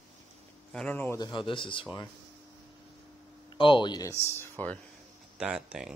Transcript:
I don't know what the hell this is for. Oh, yes, for that thing.